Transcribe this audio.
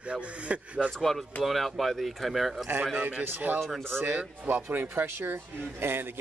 That squad was blown out by the Chimera. And they just held and sit while putting pressure, and the